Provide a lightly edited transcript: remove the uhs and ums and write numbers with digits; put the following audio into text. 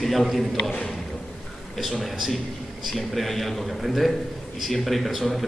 Que ya lo tienen todo aprendido. Eso no es así. Siempre hay algo que aprender y siempre hay personas que